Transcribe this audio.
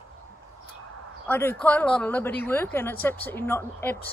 I do quite a lot of liberty work, and it's absolutely not